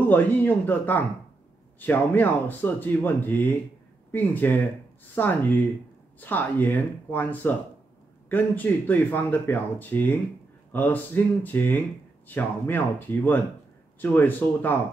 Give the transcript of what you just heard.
如果运用得当，巧妙设计问题，并且善于察言观色，根据对方的表情和心情巧妙提问，就会收到。